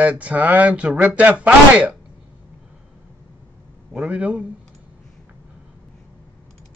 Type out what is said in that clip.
Time to rip that fire. What are we doing?